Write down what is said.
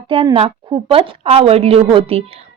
त्यांना खूपच आवडली होती.